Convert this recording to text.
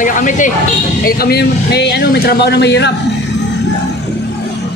Kaya kami te. Eh kami may trabaho na mahirap.